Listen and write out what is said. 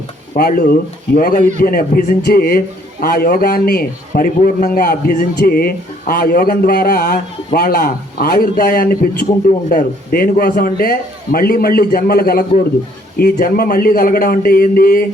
వాళ్ళు యోగ విద్యని అభ్యసించి ఆ యోగాన్ని పరిపూర్ణంగా అభ్యసించి ఆ యోగం ద్వారా వాళ్ళ ఆయుర్దాయాన్ని పెంచుకుంటూ ఉంటారు. దేనికోసం అంటే మళ్ళీ మళ్ళీ జన్మలు కలగకూడదు. ఈ జన్మ మళ్ళీ కలగడం అంటే ఏంది?